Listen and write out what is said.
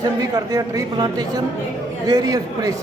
وی کردے آ، tree plantation various place.